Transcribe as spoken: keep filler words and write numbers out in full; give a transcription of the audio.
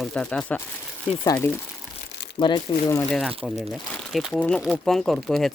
बोलतात असं ही साडी बऱ्याच व्हिडिओमध्ये दाखवलेलं आहे. हे पूर्ण ओपन करतो ह्याचं.